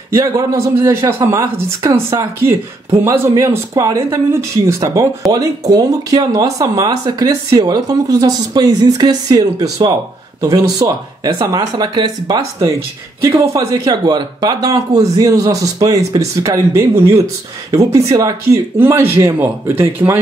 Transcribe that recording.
E agora nós vamos deixar essa massa descansar aqui por mais ou menos 40 minutinhos, tá bom? Olhem como que a nossa massa cresceu. Olha como que os nossos pãezinhos cresceram, pessoal. Estão vendo só? Essa massa ela cresce bastante. O que que eu vou fazer aqui agora? Para dar uma corzinha nos nossos pães, para eles ficarem bem bonitos, eu vou pincelar aqui uma gema, ó. Eu tenho aqui uma